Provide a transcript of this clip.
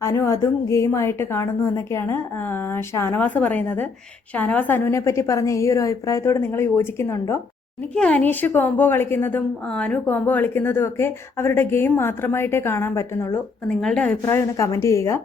അനു അതും ഗെയിമായിട്ട് കാണുന്നു എന്നൊക്കെയാണ് ഷാനവാസ് പറയുന്നത്. ഷാനവാസ് അനുവിനെ പറ്റി പറഞ്ഞ ഈ ഒരു അഭിപ്രായത്തോട് നിങ്ങൾ യോജിക്കുന്നുണ്ടോ? എനിക്ക് അനീഷ് കോംബോ കളിക്കുന്നതും അനു കോംബോ കളിക്കുന്നതും ഒക്കെ അവരുടെ ഗെയിം മാത്രമായിട്ടേ കാണാൻ പറ്റുന്നുള്ളൂ. അപ്പോൾ നിങ്ങളുടെ അഭിപ്രായം ഒന്ന് കമൻറ്റ് ചെയ്യുക.